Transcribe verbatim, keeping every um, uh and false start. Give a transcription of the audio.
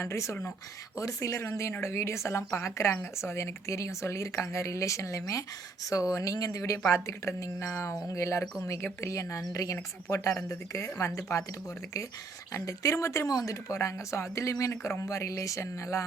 நன்றி சொல்லணும். ஒரு சிலர் வந்து என்னோடய வீடியோஸ் எல்லாம் பார்க்குறாங்க. ஸோ அது எனக்கு தெரியும், சொல்லியிருக்காங்க ரிலேஷன்லையுமே. ஸோ நீங்கள் இந்த வீடியோ பார்த்துக்கிட்டு இருந்தீங்கன்னா உங்கள் எல்லாருக்கும் மிகப்பெரிய நன்றி, எனக்கு சப்போர்ட்டாக இருந்ததுக்கு, வந்து பார்த்துட்டு போகிறதுக்கு. அண்டு திரும்ப திரும்ப வந்துட்டு போகிறாங்க. ஸோ அதுலேயுமே எனக்கு ரொம்ப ரிலேஷன் எல்லாம்.